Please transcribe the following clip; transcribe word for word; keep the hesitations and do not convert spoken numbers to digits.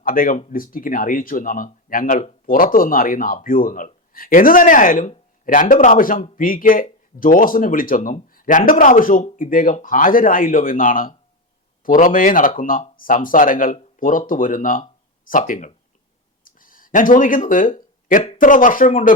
അദ്ദേഹം ഡിസ്ട്രിക്റ്റിനെ അറിയിച്ചു എന്നാണ് ഞങ്ങൾ പുറത്തു നിന്ന് അറിയുന്ന അഭ്യൂഹങ്ങൾ. എന്ന് തന്നെ ആയാലും രണ്ട് പ്രാവശ്യം പി കെ ജോസിനെ വിളിച്ചെന്നും രണ്ട് പ്രാവശ്യവും ഇദ്ദേഹം ഹാജരായില്ലോ എന്നാണ് പുറമേ നടക്കുന്ന സംസാരങ്ങൾ, പുറത്തു വരുന്ന സത്യങ്ങൾ. ഞാൻ ചോദിക്കുന്നത്, എത്ര വർഷം കൊണ്ട്